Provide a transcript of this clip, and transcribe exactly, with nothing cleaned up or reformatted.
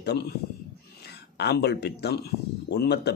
ஆம்பல் பித்தம், உன்மத்த.